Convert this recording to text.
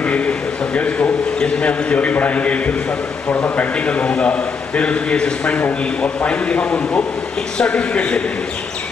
Subjects को, जिसमें हम थ्योरी पढ़ाएंगे, फिर उसका थोड़ा सा प्रैक्टिकल होगा, फिर उसकी असेसमेंट होगी और फाइनली हम उनको एक सर्टिफिकेट दे देंगे।